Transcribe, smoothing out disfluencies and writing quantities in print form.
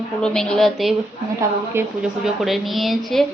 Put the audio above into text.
পুরো মেঘলাতে ঠাকুরকে পুজো ফুজো করে নিয়েছে।